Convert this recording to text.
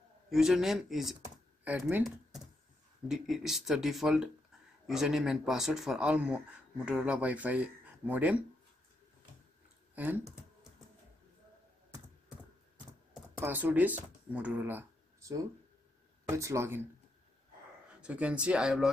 Username is admin. It's the default username and password for all Motorola Wi-Fi modem, and password is Motorola. So let's log in. So you can see I have logged.